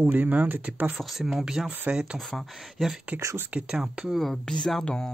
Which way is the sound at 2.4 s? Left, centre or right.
Centre.